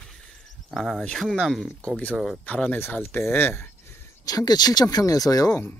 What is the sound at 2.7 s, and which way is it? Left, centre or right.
Speech, left.